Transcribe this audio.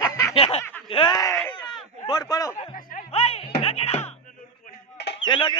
ಪಡು ಪಡು.